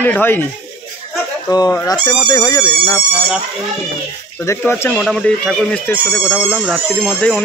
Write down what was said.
Complete হয়নি, তো রাত্রের মধ্যেই হয়ে যাবে না? তো দেখতে পাচ্ছেন মোটামুটি ঠাকুর মিস্ত্রির সাথে কথা বললাম, রাত্রির মধ্যেই।